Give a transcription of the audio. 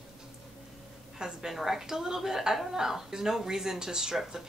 Has been wrecked a little bit. I don't know. There's no reason to strip the